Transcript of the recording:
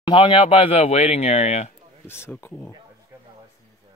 Hung out by the waiting area. It's so cool.